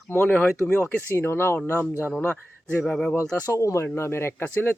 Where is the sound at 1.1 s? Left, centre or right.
Left.